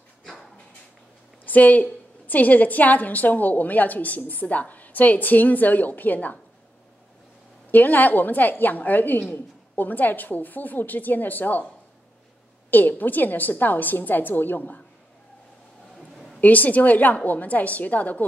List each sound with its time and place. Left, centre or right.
1.4 s a woman's voice: left
7.7 s a woman's voice: left
12.7 s a woman's voice: left
16.3 s a woman's voice: left